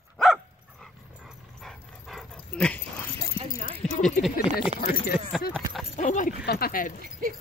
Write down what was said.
I'm not. Oh my goodness, Argus. Oh my God.